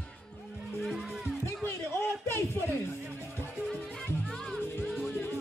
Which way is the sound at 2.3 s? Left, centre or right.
Left.